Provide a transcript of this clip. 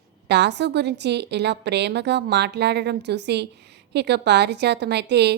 దాసు గురించి ఇలా ప్రేమగా మాట్లాడడం చూసి ఇక పారిజాతమైతే.